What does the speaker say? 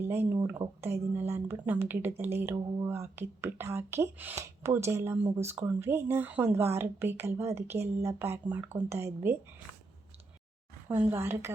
ಇನ್ನು ಊರಿಗೆ ಹೋಗ್ತಾ ಇದ್ದೀನಲ್ಲ ಅಂದ್ಬಿಟ್ಟು ನಮ್ಮ ಗಿಡದಲ್ಲೇ ಇರೋ ಹೂವು ಕಿತ್ಬಿಟ್ಟು ಹಾಕಿ ಪೂಜೆ ಎಲ್ಲ ಮುಗಿಸ್ಕೊಂಡ್ವಿ. ಇನ್ನು ಒಂದು ವಾರಕ್ಕೆ ಬೇಕಲ್ವ, ಅದಕ್ಕೆ ಎಲ್ಲ ಪ್ಯಾಕ್ ಮಾಡ್ಕೊತಾ ಇದ್ವಿ. ಒಂದು ವಾರಕ್ಕೆ.